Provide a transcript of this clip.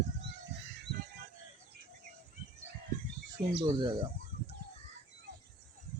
সুন্দর জায়গা।